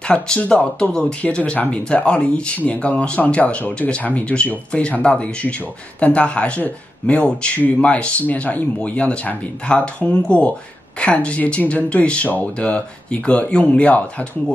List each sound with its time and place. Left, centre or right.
0.1 s speech: centre